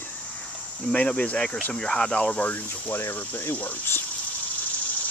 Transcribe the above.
It may not be as accurate as some of your high dollar versions or whatever, but it works.